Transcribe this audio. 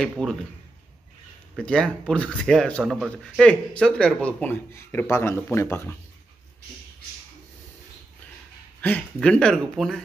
பூருது பத்தியா, பூருது பத்தியா சொன்ன பாரு. ஏய் செவுத்துல யார் போகுது பூனை? இரு பார்க்கலாம், அந்த பூனையை பார்க்கலாம். ஏய் கெண்டா இருக்குது பூனை.